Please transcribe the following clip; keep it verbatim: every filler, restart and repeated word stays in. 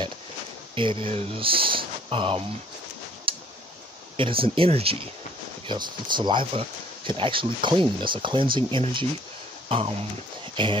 It is, um, it is an energy. Yes, saliva can actually clean. It's a cleansing energy. Um, and